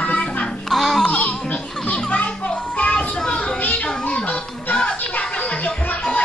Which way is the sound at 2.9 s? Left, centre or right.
Centre.